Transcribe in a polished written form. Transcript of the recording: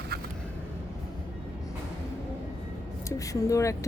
খুব সুন্দর একটা।